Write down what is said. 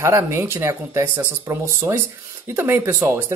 Raramente, né, acontecem essas promoções. E também, pessoal,